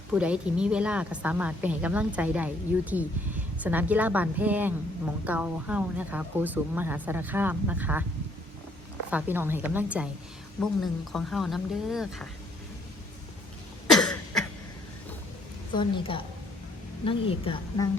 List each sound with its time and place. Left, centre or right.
0.1 s a woman's voice: centre
9.0 s a woman's voice: centre
13.9 s cough: centre
15.7 s a woman's voice: centre